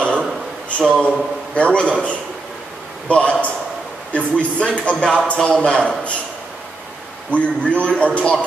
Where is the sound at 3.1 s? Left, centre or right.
Left.